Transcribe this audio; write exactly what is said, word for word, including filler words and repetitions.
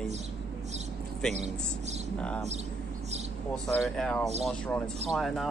things. Um, also, our longeron is high enough.